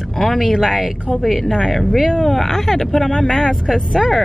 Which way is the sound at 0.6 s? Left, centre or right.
Centre.